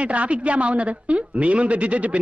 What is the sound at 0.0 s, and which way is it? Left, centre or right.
A woman's voice, right.